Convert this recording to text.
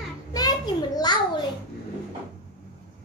แม่กินเหมือนเหล้าเลย